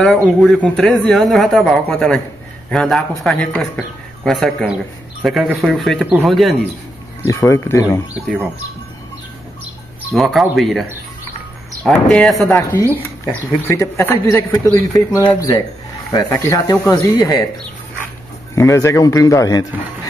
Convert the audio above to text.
Era um guri com 13 anos, eu já trabalhava com ela. Já andava com os carrinhos com essa canga. Essa canga foi feita por João Dionísio. E foi, João? Foi João. Numa calbeira. Aí tem essa daqui, feita, essas duas aqui foi todas feitas por Manuel de Zeca. Essa aqui já tem um canzinho reto. O Manuel Zeca é um primo da gente.